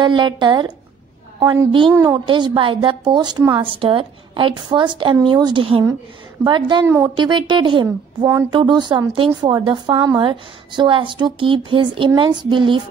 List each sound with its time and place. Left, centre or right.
0.0 s a woman's voice: centre